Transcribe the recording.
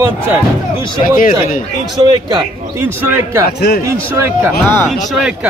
50, 250, 301, 301, 301, 301।